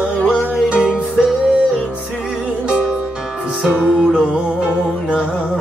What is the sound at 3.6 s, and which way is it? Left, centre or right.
Music, right.